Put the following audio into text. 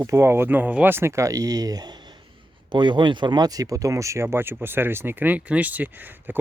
Купував одного власника, і по його інформації, по тому, що я бачу по сервісній книжці, також.